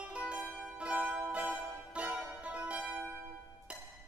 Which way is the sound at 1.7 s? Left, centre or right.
Centre.